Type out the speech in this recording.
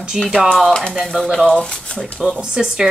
G-doll, and then the little sister.